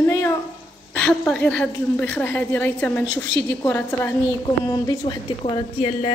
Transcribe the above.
هنايا حاطه غير هاد المبخره هادي، راهي ما نشوف شي ديكورات، راني كومونديت واحد الديكورات ديال.